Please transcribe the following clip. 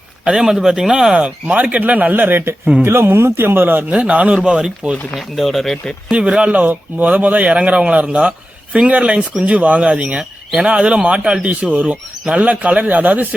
அதே மாதிரி பார்த்தீங்கன்னா மார்க்கெட்ல நல்ல ரேட்டு, கிலோ 380ல இருந்து 400 ரூபாய் வரைக்கும் போகுதுங்க இந்த ரேட்டு. விரால்ல முத முத இறங்குறவங்களா இருந்தா ஃபிங்கர் லைன்ஸ் குஞ்சு வாங்காதீங்க. ஏன்னா அதுல மார்ட்டாலிட்டி இஷ்யூ வரும். நல்ல கலர், அதாவது.